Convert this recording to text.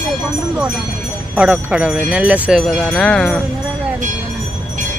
கொண்டும் போகலாம். அடக்கடவுளே, நல்ல சேவை தானா? நிறைவா இருக்கு.